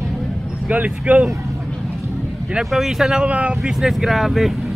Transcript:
Let's go, let's go. Pinagpawisan ako mga business, grabe.